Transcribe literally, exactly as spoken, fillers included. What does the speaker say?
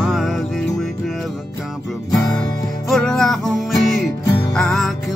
And we never compromise. For the life of me, I can.